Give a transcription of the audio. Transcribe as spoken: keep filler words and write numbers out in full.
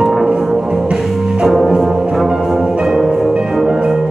(no speech)